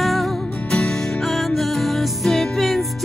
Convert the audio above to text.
On the serpent's